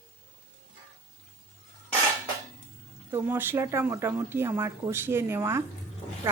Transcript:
তো মশলাটা মোটামুটি আমার কষিয়ে নেওয়া।